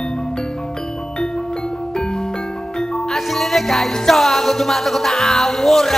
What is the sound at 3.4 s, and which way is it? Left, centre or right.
Music, centre.